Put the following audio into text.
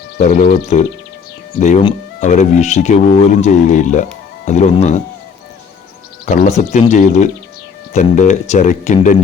പരലോകത്ത് ദൈവം അവരെ വീക്ഷിക്കുക പോലും ചെയ്യുകയില്ല. അതിലൊന്ന്, കള്ളസത്യം ചെയ്ത് തന്റെ ചരക്കിന്റെ.